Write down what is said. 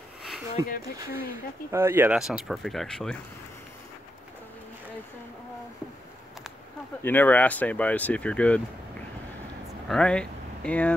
You want to get a picture of me and Ducky? Yeah, that sounds perfect, actually. You never asked anybody to see if you're good. All right, and.